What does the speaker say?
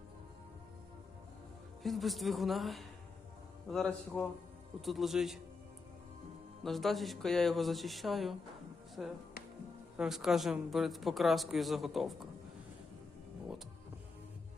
Він без двигуна. Зараз його отут лежить наждачечка, я його зачищаю. Все, так скажем, перед покраскою заготовка. От.